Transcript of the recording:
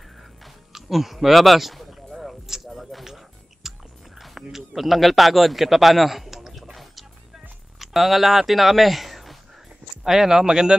Bayabas. Pantanggal pagod, kahit paano. Nangalahati na kami. Ayan oh, maganda.